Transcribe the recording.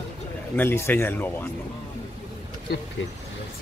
Nell'insegna del nuovo anno. Ok.